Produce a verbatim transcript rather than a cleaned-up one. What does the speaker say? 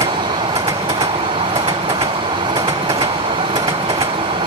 (no speech)